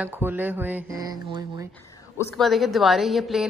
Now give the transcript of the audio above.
खोले हुए हैं, हुए हुए। उसके बाद देखिए दीवारें ये प्लेन।